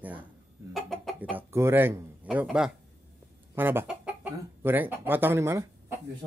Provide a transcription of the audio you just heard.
Ya. Kita goreng. Yuk, Bah. Mana, Bah? Hah? Goreng, potong di mana?